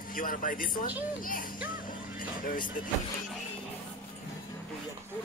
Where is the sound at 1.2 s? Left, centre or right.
Left.